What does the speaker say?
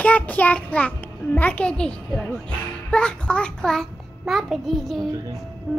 Clack, clack, clack, mackadoo. Clack, clack, clack, mappity-doo.